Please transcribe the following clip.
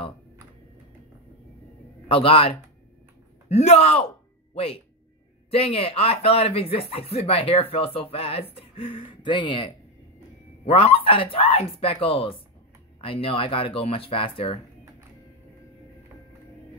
Oh god. No! Wait. Dang it. I fell out of existence and my hair fell so fast. Dang it. We're almost out of time, Speckles. I know, I gotta go much faster.